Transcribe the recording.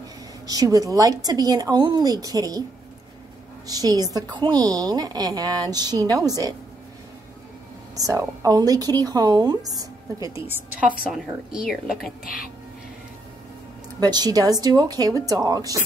She would like to be an only kitty. She's the queen and she knows it. So, only kitty homes. Look at these tufts on her ear. Look at that. But she does do okay with dogs.